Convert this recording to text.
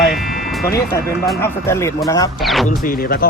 ตัวนี้ใส่เป็นบานพับสแตนเลสหมดนะครับ304นี่ตะก็